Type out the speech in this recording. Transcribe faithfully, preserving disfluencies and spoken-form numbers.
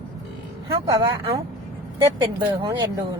เฮาก็ว่าเอ้าแต่เป็นเบอร์ของแอนดรู